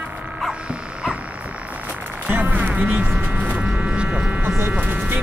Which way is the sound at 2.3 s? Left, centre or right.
Right.